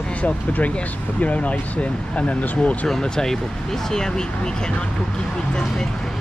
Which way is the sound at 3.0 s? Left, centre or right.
Centre.